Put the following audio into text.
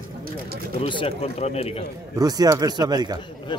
Rusia contra America. Rusia versus America.